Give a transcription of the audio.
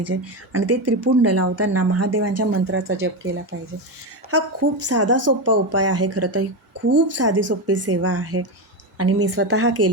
आणि ते त्रिपुंड लावताना महादेवांच्या मंत्राचा जप केला पाहिजे. हा खूप साधा सोपा उपाय आहे. खरं तर ही खूप साधी सोपी सेवा आहे आणि मी स्वतः केली.